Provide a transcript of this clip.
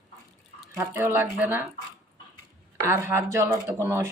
হাতেও লাগবে না, আর হাত জ্বলার তো কোনো।